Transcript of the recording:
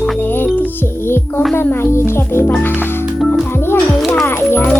လဲသိချင်ရင် comment မှာရေးခဲ့ပေးပါ။ဒါလေးကလည်းရရမ်း။